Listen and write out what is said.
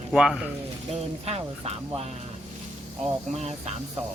ว่า คือเดินเข้า3 วา ออกมา3 ศอก